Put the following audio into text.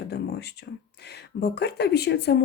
Świadomością. Bo karta wisielca.